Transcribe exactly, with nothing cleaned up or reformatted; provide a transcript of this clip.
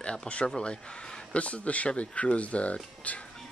Apple Chevrolet. This is the Chevy Cruze that